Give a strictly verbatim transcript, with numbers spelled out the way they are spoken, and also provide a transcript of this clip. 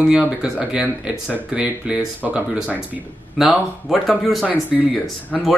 Because again, it's a great place for computer science people. Now, what computer science really is and what